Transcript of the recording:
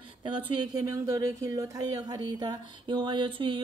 내가 주의 계명들의 길로 달려가리이다. 여호와여, 주의